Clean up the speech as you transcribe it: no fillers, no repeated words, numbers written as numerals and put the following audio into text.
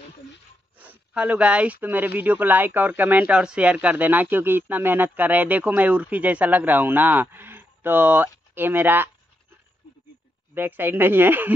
Hello guys, तो मेरे video को लाइक और कमेंट और शेयर कर देना, क्योंकि इतना मेहनत कर रहे हैं। देखो मैं उर्फी जैसा लग रहा हूँ ना, तो ये मेरा बैक साइड नहीं है।